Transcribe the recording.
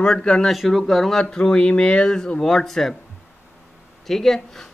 करना शुरू करूँगा थ्रू ईमेल्स, व्हाट्सएप, ठीक है।